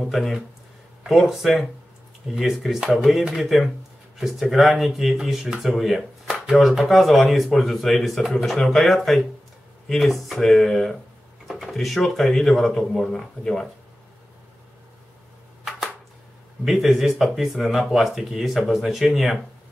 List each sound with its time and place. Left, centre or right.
0.0 s speech: centre
16.6 s speech: centre